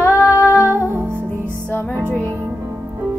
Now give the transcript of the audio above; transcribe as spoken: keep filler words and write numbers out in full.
Lovely summer dream.